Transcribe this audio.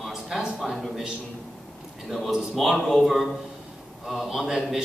Mars Pathfinder mission, and there was a small rover on that mission.